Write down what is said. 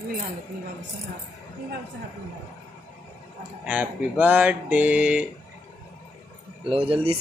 मिला लो अपने बाबू से हाथ, अपने बाबू से हाथ मिला लो। हैप्पी बर्थडे, लो जल्दी।